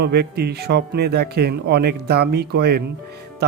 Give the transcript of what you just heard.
ব্যক্তি স্বপ্নে দেখেন অনেক দামি কয়েন,